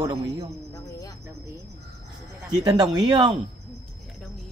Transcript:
Đồng ý không? Đồng ý ạ. Đồng ý. Chị Tân đồng ý không? Đồng ý.